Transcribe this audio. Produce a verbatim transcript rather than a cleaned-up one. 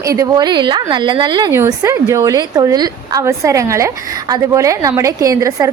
ഇതുപോലെയുള്ള നല്ല നല്ല ന്യൂസ്, ജോലി തൊഴിൽ അവസരങ്ങൾ, അതുപോലെ നമ്മുടെ കേന്ദ്ര സർക്കാർ.